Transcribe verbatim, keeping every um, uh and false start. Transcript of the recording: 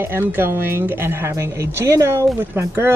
I am going and having a G N O with my girl.